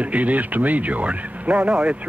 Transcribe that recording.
It is to me, George. No, it's